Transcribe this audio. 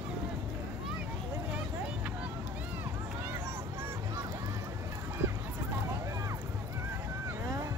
Leave it out there.